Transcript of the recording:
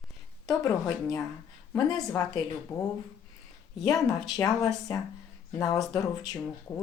Доброго дня! Мене звати Любов. Я навчалася на оздоровчому курсі.